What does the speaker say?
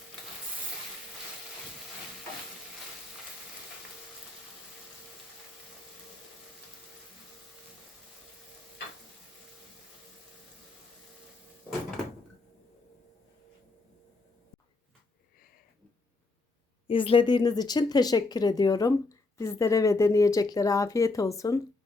İzlediğiniz için teşekkür ediyorum. Bizlere ve deneyeceklere afiyet olsun.